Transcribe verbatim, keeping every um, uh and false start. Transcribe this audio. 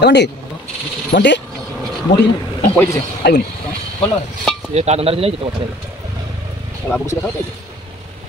ବଣ୍ଟି ବଣ୍ଟି ବଣ୍ଟି ପଳେଇଛି ସେ, ଆଇବନି। ସେ ତା ଧନ୍ଦାରେ ଯାଇଛି ତ କଥା। ବାବୁକୁ ସେ ଦେଖା।